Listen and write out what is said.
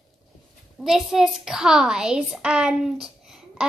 This is Kai's, and